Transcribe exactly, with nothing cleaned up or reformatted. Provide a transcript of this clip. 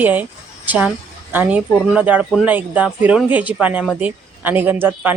आहे छान. आणि पूर्ण डाळ पुन्हा एकदा फिरवून घ्यायची पाण्यामध्ये आणि गंजात पाणी.